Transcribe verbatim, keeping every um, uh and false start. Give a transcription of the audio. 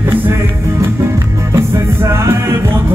Say, since I want.